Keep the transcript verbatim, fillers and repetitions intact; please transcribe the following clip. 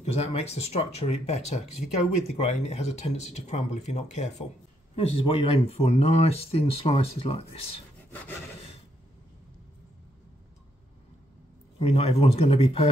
because that makes the structure it better. Because if you go with the grain, it has a tendency to crumble if you're not careful. This is what you're aiming for, nice thin slices like this. I mean, not everyone's gonna be perfect.